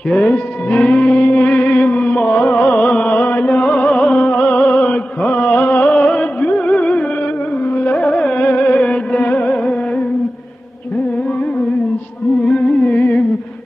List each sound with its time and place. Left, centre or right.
0.2 s music: left
12.4 s music: centre